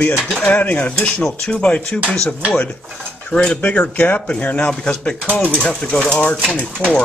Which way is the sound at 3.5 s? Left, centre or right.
Left.